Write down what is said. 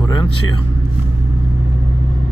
Konkurencija.